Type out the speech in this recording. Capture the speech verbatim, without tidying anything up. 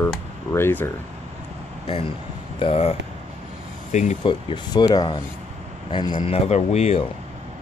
Razor, and the thing you put your foot on, and another wheel.